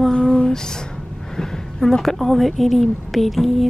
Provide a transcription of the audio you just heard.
And look at all the itty bitty.